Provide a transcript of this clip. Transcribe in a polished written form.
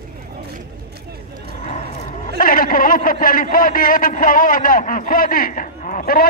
الكرة وصلت لفادي ابن ثوانه، فادي.